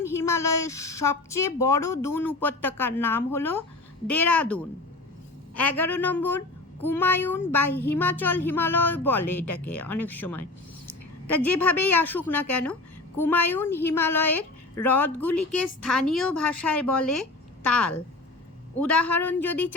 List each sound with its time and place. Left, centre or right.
0.0 s a woman's voice: centre
19.0 s a woman's voice: centre